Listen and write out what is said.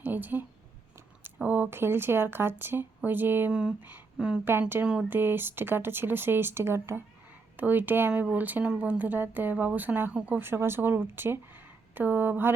এই যে ও খেলছে আর খাচ্ছে। ওই যে প্যান্টের মধ্যে স্টিকারটা ছিল, সেই স্টিকারটা। তো ওইটাই আমি বলছিলাম বন্ধুরা। তো বাবুসোনা এখন খুব সকাল সকাল উঠছে, তো ভালো।